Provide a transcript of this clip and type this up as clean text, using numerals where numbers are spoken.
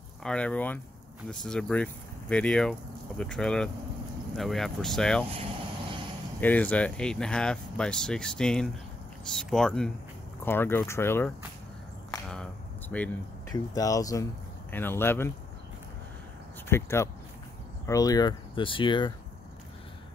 Alright everyone, this is a brief video of the trailer that we have for sale. It is a 8.5 by 16 Spartan cargo trailer. It's made in 2011. It's picked up earlier this year.